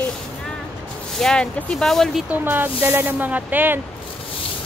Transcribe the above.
Yan, kasi bawal dito magdala ng mga tent.